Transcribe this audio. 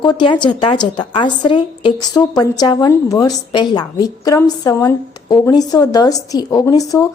ત્યાં જતા જ હતા. આશરે 155 વર્ષ પહેલાં વિક્રમ સંવત 1910થી 1900.